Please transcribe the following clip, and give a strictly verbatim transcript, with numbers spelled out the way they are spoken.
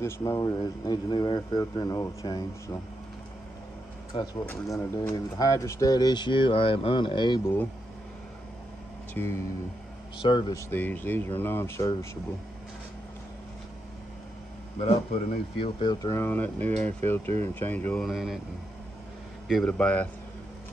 This mower is, needs a new air filter and oil change, so that's what we're gonna do. The hydrostat issue, I am unable to service these. These are non-serviceable. But I'll put a new fuel filter on it, new air filter, and change oil in it, and give it a bath.